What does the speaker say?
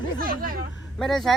ไม่ได้ใช้